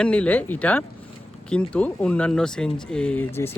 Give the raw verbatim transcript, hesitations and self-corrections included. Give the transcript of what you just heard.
নিলে এটা কিন্তু অন্যান্য সেন যে।